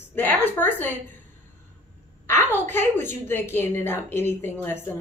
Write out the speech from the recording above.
The average person, I'm okay with you thinking that I'm anything less than